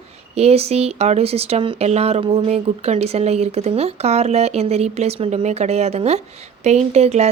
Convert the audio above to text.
AC, audio system எல்லாம் ரொம்பவுமே good கண்டிஷனில் இருக்குதுங்க. காரில் எந்த ரீப்ளேஸ்மெண்ட்டுமே கிடையாதுங்க. Paint, class.